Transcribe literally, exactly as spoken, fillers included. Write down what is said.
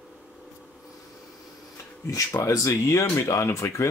Ich speise hier mit einem Frequenz